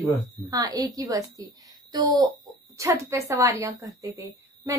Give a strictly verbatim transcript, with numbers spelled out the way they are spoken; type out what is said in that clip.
बस थी। हाँ, एक ही बस थी। तो छत पे सवारियां करते थे। मैं।